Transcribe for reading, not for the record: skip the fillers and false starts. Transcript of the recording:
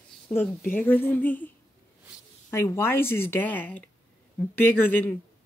Look bigger than me? Like, why is his dad bigger than